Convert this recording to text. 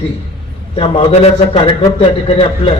त्या मावदल्याचा कार्यक्रम त्या ठिकाणी आपल्या.